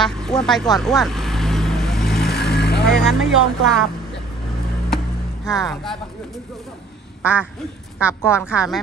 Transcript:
อ้วนไปก่อนอ้วน ถ้าอย่างนั้นไม่ยอมกลับ ค่ะ ไป กลับก่อนค่ะแม่